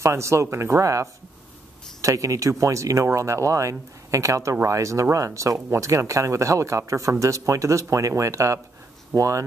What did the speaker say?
Find the slope in a graph, take any 2 points that you know are on that line, and count the rise and the run. So once again, I'm counting with a helicopter. From this point to this point, it went up 1,